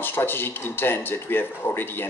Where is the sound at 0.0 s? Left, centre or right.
Left.